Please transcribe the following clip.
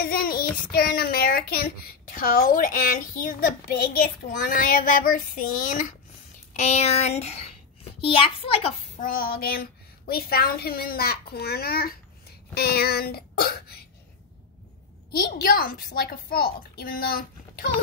Is an Eastern American toad, and he's the biggest one I have ever seen. And he acts like a frog, and we found him in that corner, and he jumps like a frog, even though toads